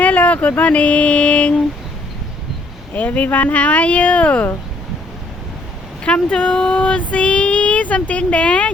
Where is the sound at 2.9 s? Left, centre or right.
Left.